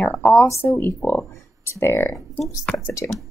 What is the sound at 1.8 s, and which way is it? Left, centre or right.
A woman's voice, left.